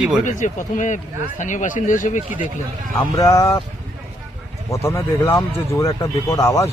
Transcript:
কি ঘটেছে প্রথমে স্থানীয় বাসিন্দা হিসেবে কি দেখলেন? আমরা প্রথমে দেখলাম যে জোর একটা বিকট আওয়াজ।